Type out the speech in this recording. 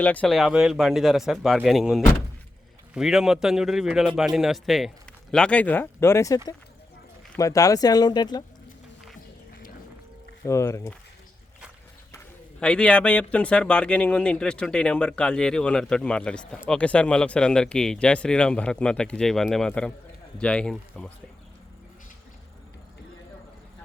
5,50,000 బండి ధర sir, bargaining ఉంది. వీడియో మొత్తం చూడరి. వీడియోలో బండి నచ్చితే లాక్ అవుతుందా? డోర్ వేసేస్తే మరి తాళస్యాన్లు ఉంటే ఎట్లా? ఓరిని. 5.50 చెప్తుంది సార్, బార్గెనింగ్ ఉంది. ఇంట్రెస్ట్ ఉంటే ఈ నెంబర్కి కాల్ చేయరి, ఓనర్ తోటి మాట్లాడిస్తా. ఓకే సార్, మళ్ళొకసారి అందరికీ జై శ్రీరామ్, భరత్ మాతకి జై, వందే మాతరం, జై హింద్, నమస్తే.